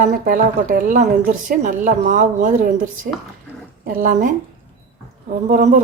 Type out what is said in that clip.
எல்லாமே பலாக்கொட்டை எல்லாம் வெந்துருச்சு, நல்லா மாவு மாதிரி வெந்துருச்சு எல்லாமே. ரொம்ப ரொம்ப.